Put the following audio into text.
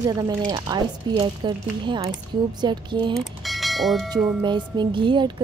ज़्यादा मैंने आइस भी ऐड कर दी है, ice cubes add किए हैं। और जो मैं इसमें घी ऐड।